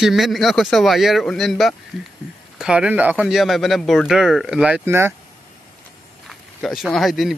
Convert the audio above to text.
Cement ning·akosa wire on·enba current ra·akon ia maibana border light-na. Ga·suang haidini.